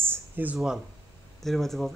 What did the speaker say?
is 1. Derivative of